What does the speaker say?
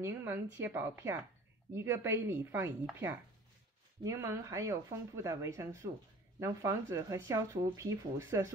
柠檬切薄片，一个杯里放一片。柠檬含有丰富的维生素，能防止和消除皮肤色素。